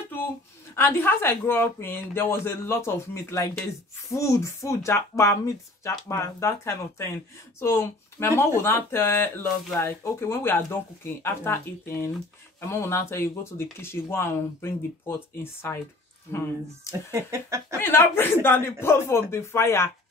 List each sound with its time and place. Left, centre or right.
0.7 s speech: left
17.1 s a sound: right
17.8 s speech: left